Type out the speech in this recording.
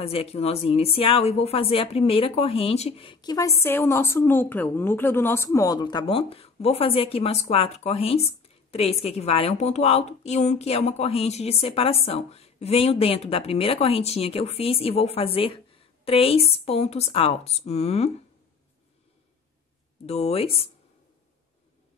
Fazer aqui o nozinho inicial e vou fazer a primeira corrente, que vai ser o nosso núcleo, o núcleo do nosso módulo, tá bom? Vou fazer aqui mais 4 correntes, 3 que equivalem a um ponto alto e 1 que é uma corrente de separação. Venho dentro da primeira correntinha que eu fiz e vou fazer 3 pontos altos. 1, 2,